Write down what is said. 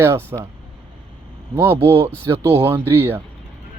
Ну або Святого Андрія.